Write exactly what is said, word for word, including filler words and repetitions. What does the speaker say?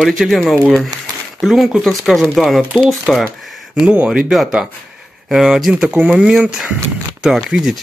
Полиэтиленовую пленку, так скажем, да, она толстая, но, ребята, один такой момент. Так, видите,